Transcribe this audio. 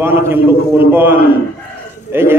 ខ្ញុំលក់ 4000 អី។